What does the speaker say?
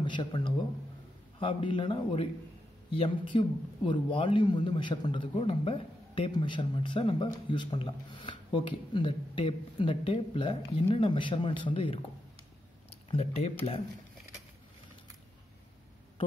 Measure பண்ணவோ, அப்படி இல்லைன்னா ஒரு எம்கியூப் ஒரு வால்யூம் வந்து மெஷர் பண்ணுறதுக்கோ நம்ம டேப் மெஷர்மெண்ட்ஸை நம்ம யூஸ் பண்ணலாம். ஓகே, இந்த டேப்பில் என்னென்ன மெஷர்மெண்ட்ஸ் வந்து இருக்கும்? இந்த டேப்பில்.